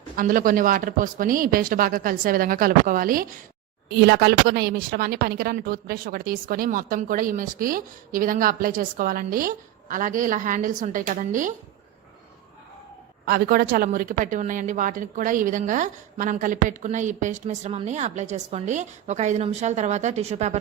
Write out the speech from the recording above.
అందులో కొన్ని వాటర్ పోసుకొని ఈ పేస్ట్ బాగా కలిసే విధంగా కలుపుకోవాలి. ఇలా కలుపుకున్న ఈ మిశ్రమాన్ని పనికిరాని టూత్ బ్రష్ ఒకటి తీసుకొని మొత్తం కూడా ఈ మెష్కి ఈ విధంగా అప్లై చేసుకోవాలండి. అలాగే ఇలా హ్యాండిల్స్ ఉంటాయి కదండి, అవి కూడా చాలా మురికి పట్టి ఉన్నాయండి. వాటిని కూడా ఈ విధంగా మనం కలిపెట్టుకున్న ఈ పేస్ట్ మిశ్రమంని అప్లై చేసుకోండి. ఒక 5 నిమిషాల తర్వాత టిష్యూ పేపర్.